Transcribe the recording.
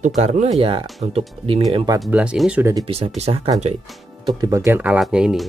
Itu karena ya untuk di Miyoo M14 ini sudah dipisah-pisahkan coy, untuk di bagian alatnya ini.